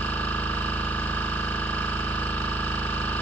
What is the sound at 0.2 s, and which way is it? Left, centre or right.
Effects unit, left.